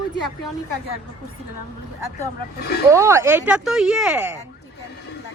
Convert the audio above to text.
যে আপনি অনেক আগে একবার করছিলেন, আমি বলি এত আমরা ও, এটা তো ইয়ে। Antique antique.